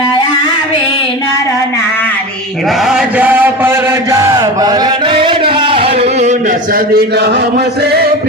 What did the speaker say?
આવે નર નારી. રાજા પરજા ભરણ ડારું નસદિન હમસે.